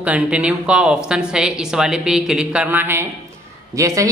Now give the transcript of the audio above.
Continue का option है, इस वाले पे क्लिक करना है। जैसे ही